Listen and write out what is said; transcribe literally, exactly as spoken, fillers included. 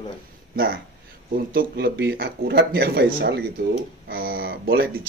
Nah, untuk lebih akuratnya Faisal gitu, uh, boleh dicek.